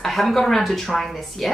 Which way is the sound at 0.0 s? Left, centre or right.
Centre.